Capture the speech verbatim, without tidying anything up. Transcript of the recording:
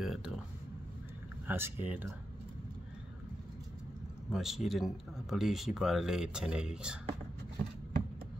Good though. I scared her. But she didn't, I believe she probably laid ten eggs.